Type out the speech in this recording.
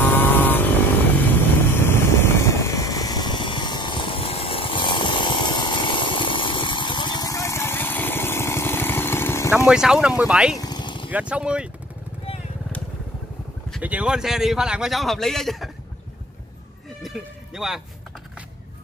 56, 57, gần 60. Chiều chiều có anh xe đi phá làng phá xóm hợp lý đó chứ. Nhưng mà.